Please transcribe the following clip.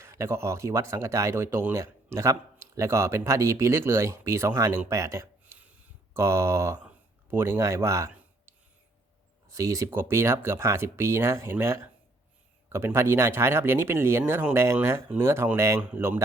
แล้วก็ออกที่วัดสังกระจายโดยตรงเนี่ยนะครับ แล้วก็เป็นพระดีปีลึกเลยปี 2518 เนี่ย ก็ พูดง่ายๆว่า 40 กว่าปีนะครับ เกือบ 50 ปีนะเห็นไหมฮะ ก็เป็นพระดีน่าใช้นะครับเหรียญนี้เป็นเหรียญเนื้อทองแดงนะฮะเนื้อทองแดงลม